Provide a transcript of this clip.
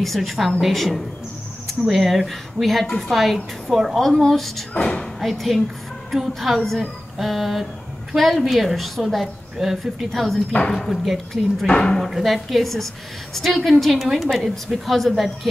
Research Foundation, where we had to fight for almost, I think, 12 years so that 50,000 people could get clean drinking water. That case is still continuing, but it's because of that